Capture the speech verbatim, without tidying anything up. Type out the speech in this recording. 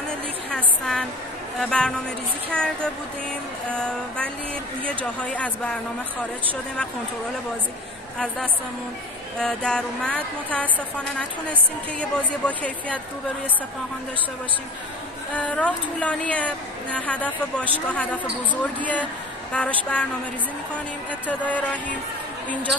لیگ هستن برنامه ریزی کرده بودیم، ولی یه جاهایی از برنامه خارج شدیم و کنترل بازی از دستمون در اومد. متاسفانه نتونستیم که یه بازی با کیفیت روبروی سپاهان داشته باشیم. راه طولانیه، هدف باشگاه هدف بزرگیه، براش برنامه ریزی می‌کنیم. ابتدای راهیم اینجا.